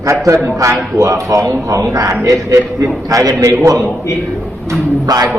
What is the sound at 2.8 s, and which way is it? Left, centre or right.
Speech, right.